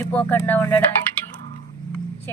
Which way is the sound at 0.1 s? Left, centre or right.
Centre.